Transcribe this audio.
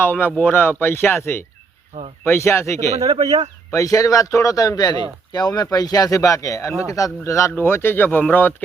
અમે બોરા પૈસા છે. પૈસા છે કે. તમે નડે પૈસા? પૈસાની વાત છોડો તમે પેલી, કે અમે પૈસા છે બાકે. અને મેં કીધું તાર ડોહો છે જો ભમરો.